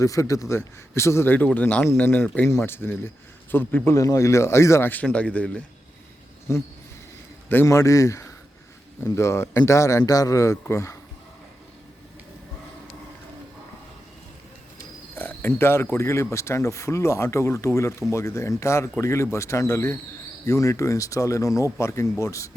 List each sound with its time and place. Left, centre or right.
0.0 s speech: left
1.5 s speech: centre
2.6 s speech: left
3.9 s speech: left
5.0 s a man's voice: centre
6.5 s speech: left
7.7 s speech: left
15.1 s speech: left